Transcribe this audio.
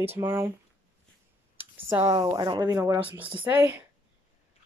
Tomorrow. So I don't really know what else I'm supposed to say.